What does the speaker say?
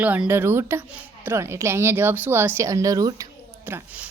Under root 3. એટલે અહીંયા જવાબ શું આવશે? Under root 3.